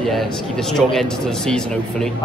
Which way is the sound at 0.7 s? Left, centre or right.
Centre.